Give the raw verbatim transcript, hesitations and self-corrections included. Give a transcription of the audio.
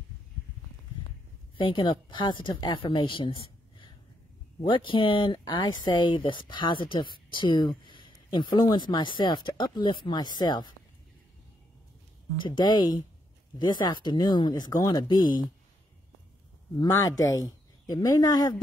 Thinking of positive affirmations. What can I say that's positive to influence myself, to uplift myself? Today, this afternoon is going to be my day. It may not have